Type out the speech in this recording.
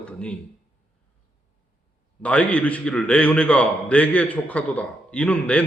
나에게 이르시기를 내 은혜가 네게 족하도다. 이는 내